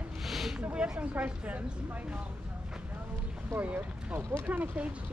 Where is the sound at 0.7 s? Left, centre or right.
Right.